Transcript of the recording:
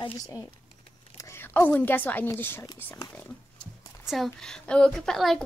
I just ate. Oh, and guess what? I need to show you something. So I woke up at like